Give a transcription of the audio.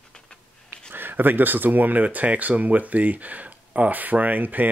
I think this is the woman who attacks him with the frying pan.